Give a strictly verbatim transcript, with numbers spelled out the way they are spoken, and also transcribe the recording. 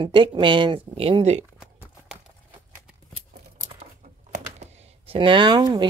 Thick man's getting thick. So now we